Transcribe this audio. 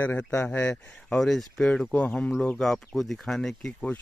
रहता है और इस पेड़ को हम लोग आपको दिखाने की कोशिश।